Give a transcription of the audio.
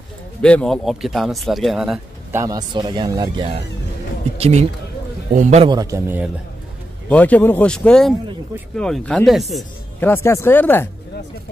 Bemalol olib ketamiz sizlarga mana Damas so'raganlarga. 2011 bor ekan bu yerda. Boy aka, buni qo'shib qo'yaymi? Qo'shib qo'ying. Qandaysiz? Kraskasi qayerda?